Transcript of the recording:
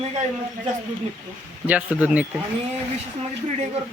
गायीमध्ये जास्त दूध निघतो. जास्त दूध निघते. आणि विशेष म्हणजे ब्रिडिंग.